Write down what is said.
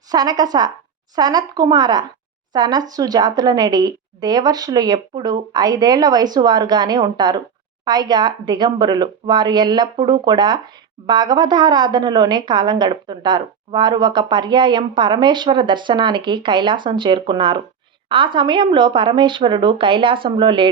సనకస సనత్కుమార సనత్సు జాతులనెడి దేవర్షులు ఎప్పుడూ 5 ఏళ్ల వయసు వారుగానే ఉంటారు. పైగా దిగంబరులు. వారు ఎల్లప్పుడూ కూడా భగవదారాధనలోనే కాలం గడుపుతుంటారు. వారు ఒక పర్యాయం పరమేశ్వర దర్శనానికి కైలాసం చేరుకున్నారు. ఆ సమయంలో పరమేశ్వరుడు కైలాసంలో లేడు.